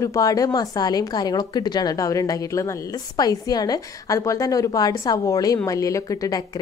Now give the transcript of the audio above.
ഒരുപാട് മസാലയും കാര്യങ്ങളൊക്കെ ഇട്ടിട്ടാണ് കേട്ടോ അവരുണ്ടാക്കിയിട്ടുള്ളത്. നല്ല സ്പൈസിയാണ്. അതുപോലെ തന്നെ ഒരുപാട് സവോളയും മല്ലിയിലൊക്കെ ഇട്ട് ഡെക്കറേറ്റ്.